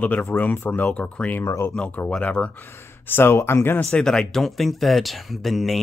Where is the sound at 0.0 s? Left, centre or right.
Left.